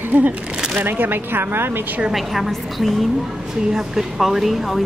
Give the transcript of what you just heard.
Then I get my camera, make sure my camera's clean so you have good quality. Always.